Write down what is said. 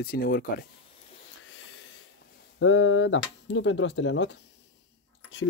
Ține oricare. Da, nu pentru asta le-am luat, ci